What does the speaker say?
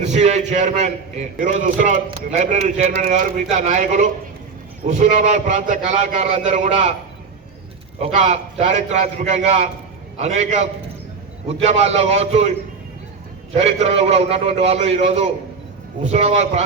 NCI chairman, ఈరోజు Husnabad library chairman గారు, మిగతా నాయకులు, హుస్నాబాద్ ప్రాంత కళాకారులందరూ కూడా ఒక చారిత్రాత్మకంగా అనేక ఉద్యమాల్లో కావచ్చు, చరిత్రలో కూడా ఉన్నటువంటి వాళ్ళు ఈరోజు హుస్నాబాద్ ప్రాంత.